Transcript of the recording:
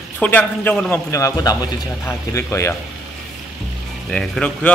소량 한정으로만 분양하고 나머지는 제가 다 기를 거예요. 네, 그렇고요.